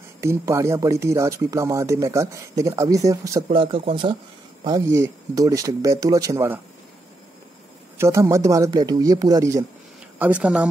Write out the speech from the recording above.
तीन पहाड़ियां पड़ी थी, राजपीपला, महादेव, मैकाल, लेकिन अभी सिर्फ सतपुड़ा का कौन सा भाग, ये दो डिस्ट्रिक्ट बैतूल और छिंदवाड़ा। चौथा मध्य भारत प्लेट्यू, ये पूरा रीजन, अब इसका नाम